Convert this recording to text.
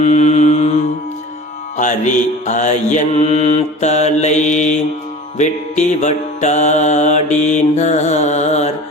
அரி iron தலை வெட்டி வட்டாடினார்.